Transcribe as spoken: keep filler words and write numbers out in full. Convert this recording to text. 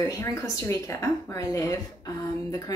Here in Costa Rica, where I live, um, the